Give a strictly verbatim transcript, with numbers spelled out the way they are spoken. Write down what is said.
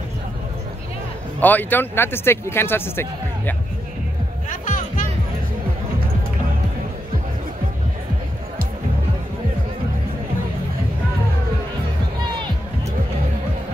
Oh, you don't, not the stick. You can't touch the stick. Yeah.